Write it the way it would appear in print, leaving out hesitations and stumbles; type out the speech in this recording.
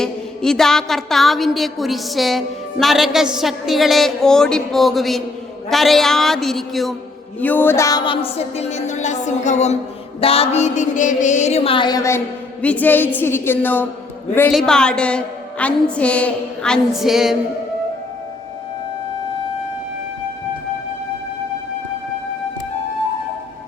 ഇതാ കർത്താവിന്റെ കുരിശ്, നരകശക്തികളെ ഓടിപ്പോകുവിൻ, കരയാതിരിക്കൂ. യൂദാ വംശത്തിൽ നിന്നുള്ള സിംഹവും ദാവീദിന്റെ വേരുമായവൻ വിജയിച്ചിരിക്കുന്നു. വെളിപാട് 5:5.